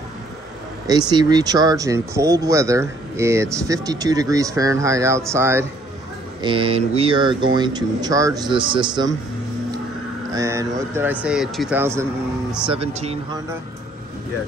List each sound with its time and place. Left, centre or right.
0.8 s speech: centre
6.4 s mantra: right
7.5 s speech: centre
10.3 s speech: centre
12.7 s mantra: right